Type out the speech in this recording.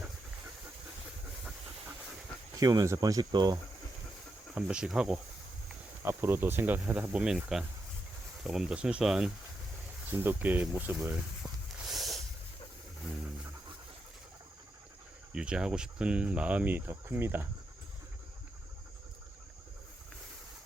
키우면서 번식도 한 번씩 하고 앞으로도 생각하다 보니까 조금 더 순수한 진돗개의 모습을 유지하고 싶은 마음이 더 큽니다.